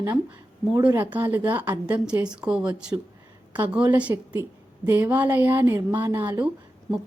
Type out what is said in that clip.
మనం మూడు రకాలుగా అర్థం చేసుకోవచ్చు. ఖగోళ శక్తి: దేవాలయ నిర్మాణాలు.